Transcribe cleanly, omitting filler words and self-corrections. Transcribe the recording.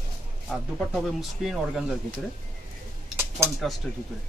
আর দুপাট্টা হবে muslin organza ভিতরে, কন্ট্রাস্টের ভিতরে।